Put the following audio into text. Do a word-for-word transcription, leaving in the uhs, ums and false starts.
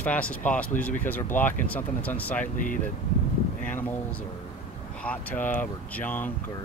Fast as possible, usually because they're blocking something that's unsightly, that animals or hot tub or junk or.